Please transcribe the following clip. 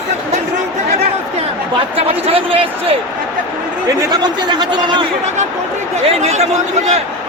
বাচ্চা বাচ্চা ছেলেগুলো এসছে, এই নেতা মন্ত্রী দেখাচ্ছে না, এই নেতা মন্ত্রী।